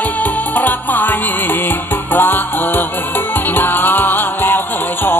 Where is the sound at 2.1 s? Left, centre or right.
Left.